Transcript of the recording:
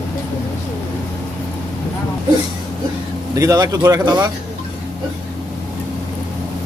দেখি দাদা, একটু ধরে রাখে দাদা।